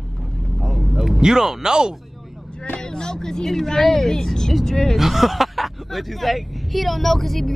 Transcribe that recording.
I don't know. You don't know? He don't know because he be riding the bench. It's dreads. What you say? He don't know because he be